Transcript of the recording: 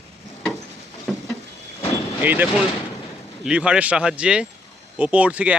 এই দেখুন, লিভারের সাহায্যে ওপর থেকে।